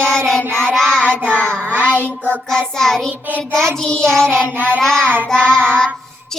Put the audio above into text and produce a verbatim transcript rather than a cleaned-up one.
రాధా, ఇంకొకసారి పెద్ద జీయరనరాధా.